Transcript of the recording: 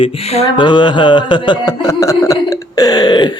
সবাই মাশাআল্লাহ বলবেন।